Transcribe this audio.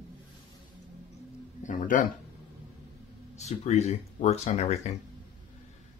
And we're done. Super easy, works on everything.